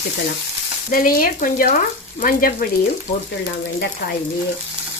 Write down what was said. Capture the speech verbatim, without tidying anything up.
வச்சுக்கலாம். இதுலேயே கொஞ்சம் மஞ்சப்பொடியும் போட்டுடலாம் வெண்டைக்காயிலேயே.